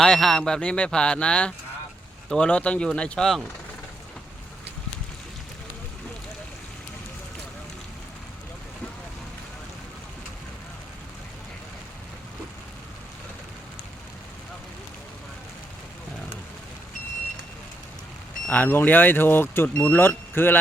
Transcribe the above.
ห่างแบบนี้ไม่ผ่านนะ ตัวรถต้องอยู่ในช่อง อ่านวงเลี้ยวให้ถูกจุดหมุนรถคืออะไร